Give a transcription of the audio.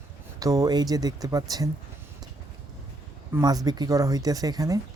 তো এই যে দেখতে পাচ্ছেন মাছ বিক্রি করা হইতেছে এখানে।